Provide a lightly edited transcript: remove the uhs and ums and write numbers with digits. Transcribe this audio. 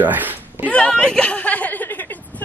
Oh my god.